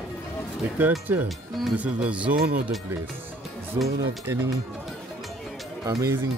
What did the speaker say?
দেখতে পাচ্ছ? This is the zone of the place, zone of any amazing.